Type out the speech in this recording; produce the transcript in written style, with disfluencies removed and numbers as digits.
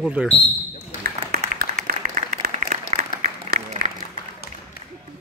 There.